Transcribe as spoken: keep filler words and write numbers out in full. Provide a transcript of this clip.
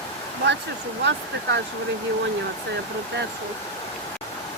Бачиш, у вас, ти кажеш, в регіоні, оце я про те, що.